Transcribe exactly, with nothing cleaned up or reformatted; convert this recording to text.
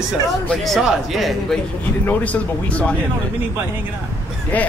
Us, but he saw us, yeah. But he, he didn't notice us, but we saw him. On a mini bike hanging out. Yeah.